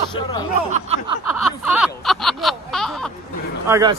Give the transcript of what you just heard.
No. You failed. No, I didn't. All right, guys.